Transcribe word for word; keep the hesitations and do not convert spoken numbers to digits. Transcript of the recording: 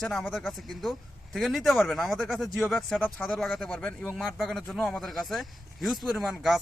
আমাদের কাছে কিন্তু থেকে নিতে পারবেন। আমাদের কাছে geo bag set up ছাদে লাগাতে পারবেন এবং মাঠ বাগানের জন্য আমাদের কাছে হিউজ পরিমাণ গাছ।